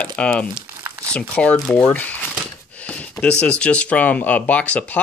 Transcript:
Some cardboard. This is just from a box of